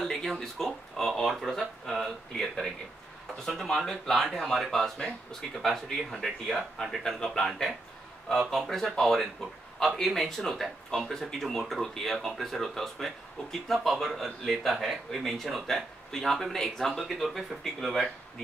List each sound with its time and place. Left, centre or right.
0.0 s speech: centre
6.8 s speech: centre
7.4 s speech: centre